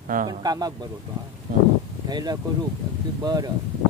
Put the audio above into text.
पण कामाक बरो तो. हा. थैला करू अगदी बरं.